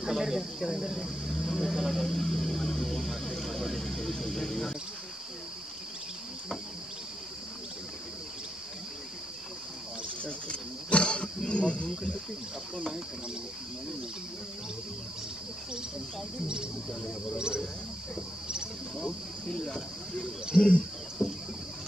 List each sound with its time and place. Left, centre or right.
0.0 s speech: centre
0.6 s speech: centre
2.0 s a sound: centre
10.2 s cricket: left
19.0 s speech: centre
20.5 s speech: left
21.2 s rowboat: centre